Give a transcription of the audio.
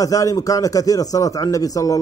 آثارهم، وكان كثير الصلاة على النبي صلى.